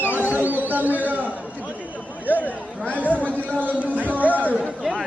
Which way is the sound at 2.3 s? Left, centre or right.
Left.